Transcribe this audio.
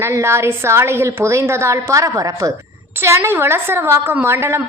Lorry சாலையில் புதைந்ததால் பரபரப்பு. சென்னை வளசரவாக்கம் மண்டலம்.